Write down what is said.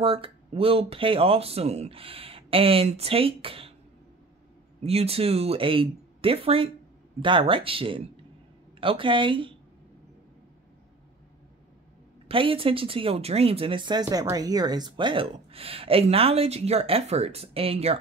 Work will pay off soon and take you to a different direction. Okay? Pay attention to your dreams, and it says that right here as well. Acknowledge your efforts and your